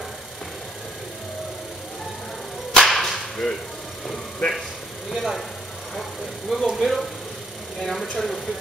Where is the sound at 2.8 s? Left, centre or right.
Centre.